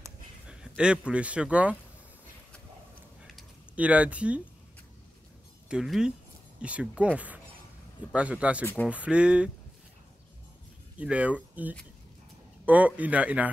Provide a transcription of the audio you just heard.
Et pour le second, il a dit que lui, il se gonfle. Il passe le temps à se gonfler. Il n'a